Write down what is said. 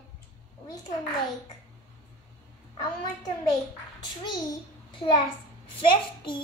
We can make, I want to make 3 plus 50.